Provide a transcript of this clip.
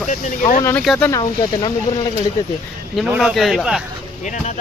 ಅವ್ನು ನನಗೆ ಕೇಳ್ತಾನೆ, ಅವ್ನು ಕೇಳ್ತಾನೆ, ನಮ್ಮಿಬ್ರು ನನಗೆ ನಡಿತೈತಿ. ನಿಮಗೆ ನಾವು ಕೇಳಿಲ್ಲ.